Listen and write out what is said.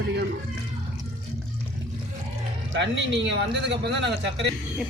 தண்ணி நீங்கள் வந்ததுக்கு அப்புறம் தான் நாங்கள் சர்க்கரை.